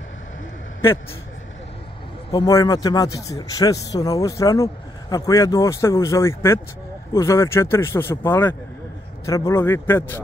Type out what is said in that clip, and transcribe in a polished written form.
Pet, po mojoj matematici, šest su na ovu stranu, ako jednu ostave uz ovih pet, uz ove četiri što su pale, trebalo bi pet.